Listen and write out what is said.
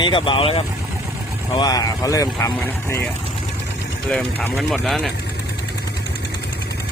นี้ก็เบาแล้วครับ เพราะว่าเขาเริ่มทำกันนะนี่ก็ เริ่มทำกันหมดแล้วเนี่ย